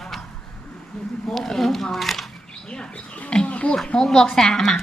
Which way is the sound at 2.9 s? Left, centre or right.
Left.